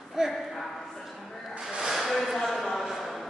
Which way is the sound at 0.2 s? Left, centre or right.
Centre.